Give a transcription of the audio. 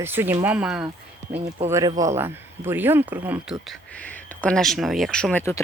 Сьогодні мама мені повиривала бур'ян кругом тут. То, звісно, якщо ми тут.